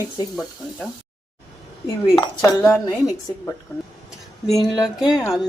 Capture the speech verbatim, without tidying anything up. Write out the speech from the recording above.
మిక్సీకి పట్టుకుంటా. ఇవి చల్లారినాయి, మిక్సీకి పట్టుకుంటా. దీనిలోకే.